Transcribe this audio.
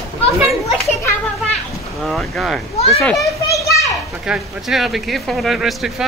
I think we should have a race. All right, go. 1, 2, 3, go! Okay, watch out, be careful, don't race too far.